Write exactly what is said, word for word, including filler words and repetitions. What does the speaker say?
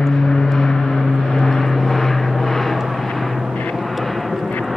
(no speech)